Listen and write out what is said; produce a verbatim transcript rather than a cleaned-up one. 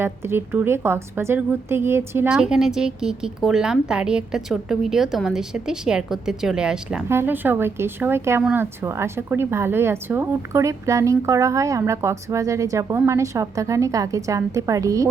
রাত্রির ট্যুরে কক্সবাজার ঘুরতে গিয়েছিলাম। সেখানে যে কি কি করলাম তারই একটা ছোট্ট ভিডিও তোমাদের সাথে শেয়ার করতে চলে আসলাম। হ্যালো সবাইকে, সবাই কেমন আছো? আশা করি ভালোই আছো। হুট করে প্ল্যানিং করা হয় আমরা কক্সবাজারে যাব, মানে সপ্তাহখানেক আগে জানতে পারি।